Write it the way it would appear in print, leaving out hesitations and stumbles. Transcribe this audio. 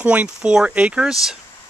0.4 acres.